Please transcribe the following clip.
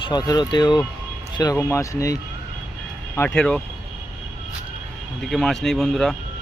17তেও সেরকম মাছ নেই। 18 ওদিকে মাছ নেই বন্ধুরা।